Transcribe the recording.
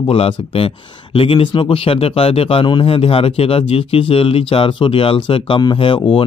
बुला सकते हैं। लेकिन इसमें कुछ शर्त कायदे कानून है, ध्यान रखिएगा। जिसकी सैलरी 400 रियाल से कम है वो।